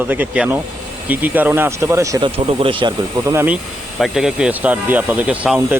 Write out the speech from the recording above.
থেকে কেন কি কি কারণে আসতে পারে সেটা ছোট করে শেয়ার করি। প্রথমে আমি বাইকটাকে একটু স্টার্ট দিয়ে আপনাদেরকে সাউন্ডটা।